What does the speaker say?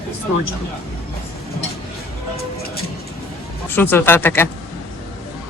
Смачно. Що це таке?